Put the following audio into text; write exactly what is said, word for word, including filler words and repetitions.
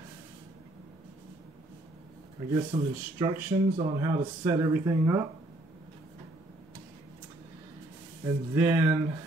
I guess some instructions on how to set everything up. And then